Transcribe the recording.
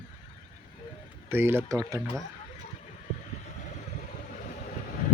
തേയിലത്തോട്ടങ്ങൾ.